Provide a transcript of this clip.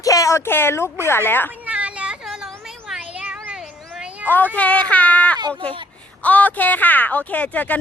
เค โอเค ลูกเบื่อแล้ว ไปนานแล้วเธอร้องไม่ไหวแล้วนะเห็นไหมอะ โอเคค่ะ โอเค โอเคค่ะ โอเค เจอกัน